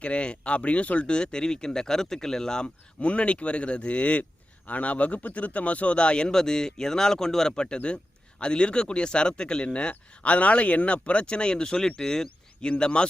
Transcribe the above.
அப்படின்னு சொல்லிட்டு தெரிவிக்கின்ற கருத்துக்கள் எல்லாம் முன்னணிக்கு வருகிறது. ஆனால் வக்பு திருத்த மசோதா என்பது எதனால் கொண்டு வரப்பட்டது, அதில் இருக்கக்கூடிய சரத்துக்கள் என்ன, அதனால் என்ன பிரச்சனை என்று சொல்லிட்டு இந்த